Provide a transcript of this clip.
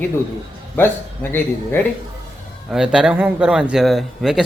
કીધું હતું, બસ મેં કહી દીધું. રેડી? હવે તારે શું કરવાનું છે હવે? વેકેશન.